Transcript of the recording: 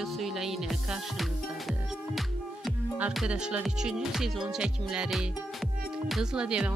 Videosuyla yine karşınızdadır. Arkadaşlar, 3. Sezon çekimleri hızla devam.